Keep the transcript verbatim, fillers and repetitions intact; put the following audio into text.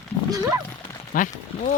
มาโอ้